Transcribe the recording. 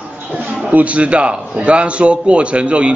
不知道。我刚刚说过程中。